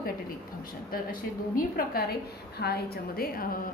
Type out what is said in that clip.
कॅटलिक function. तर असे दोन्ही प्रकारे हा याच्यामध्ये.